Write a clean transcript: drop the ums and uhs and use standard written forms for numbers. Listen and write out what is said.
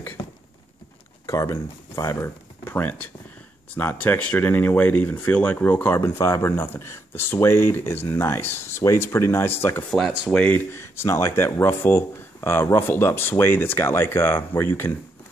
Carbon fiber print. It's not textured in any way to even feel like real carbon fiber, nothing. The suede is nice. Suede's pretty nice. It's like a flat suede. It's not like that ruffled up suede that's got like where you can